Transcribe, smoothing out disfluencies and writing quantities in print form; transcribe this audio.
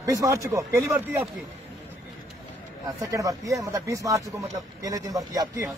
20 मार्च को पहली भर्ती है आपकी, सेकंड भर्ती है, मतलब 20 मार्च को, मतलब पहले दिन भर्ती है आपकी।